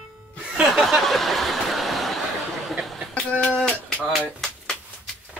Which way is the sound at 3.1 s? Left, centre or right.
Left.